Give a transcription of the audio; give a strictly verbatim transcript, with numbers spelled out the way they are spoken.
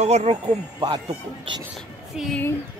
Hago arroz con pato, conchis. Sí.